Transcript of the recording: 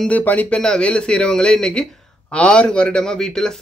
வந்து பணிப்பெண்ணாக வேலை செய்கிறவங்களே இன்றைக்கி 6 வருடமாக வீட்டில்.